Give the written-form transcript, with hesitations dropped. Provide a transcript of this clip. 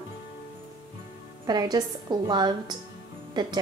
But I just loved the